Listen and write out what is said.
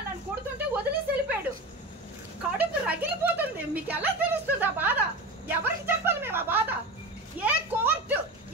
నన్ను కొడుతుంటే వదిలేసి వెళ్ళిపోయాడు. కడుపు రగిలిపోతుంది. మీకు ఎలా తెలుస్తుంది ఆ బాధ? ఎవరికి చెప్పాలి మేము ఆ బాధ? ఏ కోర్టు?